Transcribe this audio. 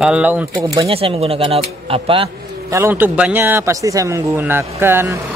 Kalau untuk bannya saya menggunakan apa? Kalau untuk bannya pasti saya menggunakan